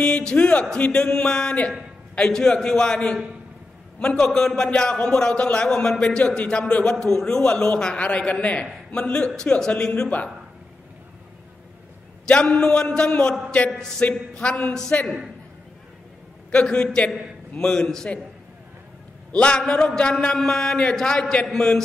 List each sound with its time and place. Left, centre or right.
0.0 s a man's voice: centre
12.3 s a man's voice: centre
16.5 s a man's voice: centre
19.3 s a man's voice: centre